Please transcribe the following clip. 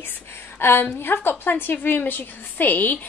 You have got plenty of room, as you can see.